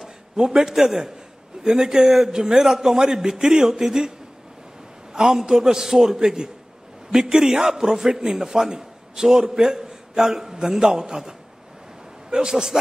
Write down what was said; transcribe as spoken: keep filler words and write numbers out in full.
वो बैठते थे। यानी कि जुमेरात को हमारी बिक्री होती थी आमतौर पर सौ रुपए की बिक्री, हाँ, प्रॉफिट नहीं, नफा नहीं, सौ रुपये का धंधा होता था, वो सस्ता।